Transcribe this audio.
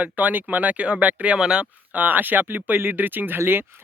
Tonic म्हणा किंवा bacteria म्हणा, अशी आपली पहिली ड्रिचिंग झाली.